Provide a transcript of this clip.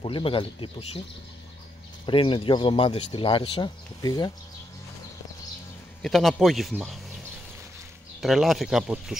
Πολύ μεγάλη εντύπωση. Πριν 2 εβδομάδες στη Λάρισα που πήγα, ήταν απόγευμα. Τρελάθηκα από τους